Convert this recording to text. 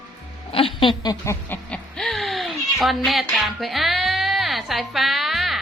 อ้อนแม่ตามเคยสายฟ้า